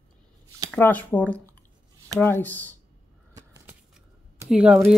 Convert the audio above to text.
Rashford, Rice y Gabriel.